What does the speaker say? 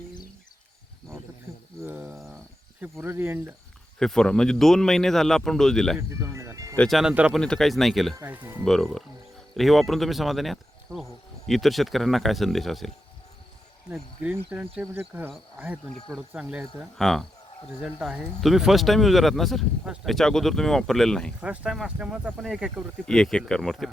मला वाटतं February end. February, म्हणजे 2 महिने झाला आपण डोस दिलाय. 1.5 ते 2 महिने झाले. त्याच्यानंतर आपण इथं काहीच नाही केलं. काहीच नाही. बरोबर. तर हे वापरून तुम्ही समाधानी आहात? हो. इतर शेतकऱ्यांना काय संदेश असेल? नाही, ग्रीन प्लॅनेटचे म्हणजे आहेत, म्हणजे प्रोडक्ट चांगले आहेत. रिझल्ट आहे. तुम्ही first time user आहात ना सर? फर्स्ट. याच्या अगोदर तुम्ही वापरलेलं नाही? फर्स्ट टाइम असल्यामुळेच आपण 1 एकरवरती. 1 एकरवरती.